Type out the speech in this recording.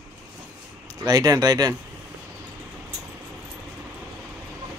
Right hand, right hand.